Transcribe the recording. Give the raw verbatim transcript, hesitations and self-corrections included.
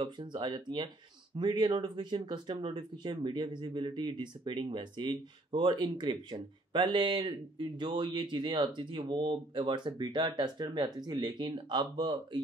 Options आ जाती हैं, media notification, custom notification, media visibility, disappearing message और इंक्रिप्शन। पहले जो ये चीज़ें आती थी वो WhatsApp beta tester में आती थी, लेकिन अब।